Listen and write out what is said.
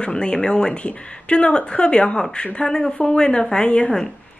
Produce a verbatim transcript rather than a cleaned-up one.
什么的也没有问题，真的特别好吃。它那个风味呢，反正也很。